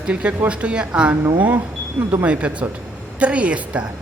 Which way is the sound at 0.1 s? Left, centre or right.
Right.